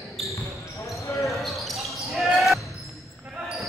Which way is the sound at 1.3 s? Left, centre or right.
Centre.